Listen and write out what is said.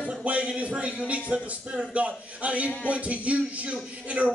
Way. It is very unique that the Spirit of God, I'm even going to use you in a